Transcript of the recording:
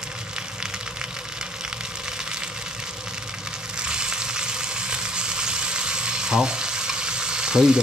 好，可以的。